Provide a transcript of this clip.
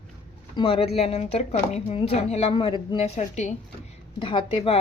मरदल्यानंतर कमी होऊन जाईल. ह्याला मरदण्यासाठी 10 ते 12.